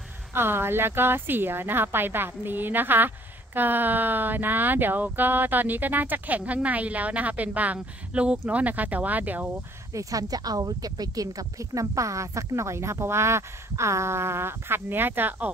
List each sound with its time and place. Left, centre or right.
0.3 s speech: right
9.9 s speech: right